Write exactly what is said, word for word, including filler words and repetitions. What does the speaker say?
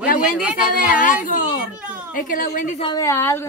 La Wendy sabe algo. Es que la Wendy sabe algo.